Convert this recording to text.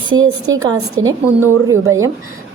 SC ST കാസ്റ്റിന് 300 രൂപയും.